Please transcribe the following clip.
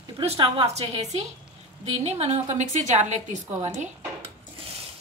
ఇప్పుడు stove off చేసేసి దీన్ని మనం ఒక మిక్సీ జార్లోకి తీసుకోవాలి.